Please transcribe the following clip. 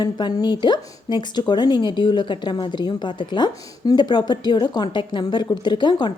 பண்ணிவிட்டு நெக்ஸ்ட்டு கூட நீங்கள் டியூவில் கட்டுற மாதிரியும் பார்த்துக்கலாம். இந்த ப்ராப்பர்ட்டியோட காண்டாக்ட் நம்பர் கொடுத்துருக்கேன்.